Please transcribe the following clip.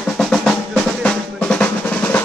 Ты залезешь на нее.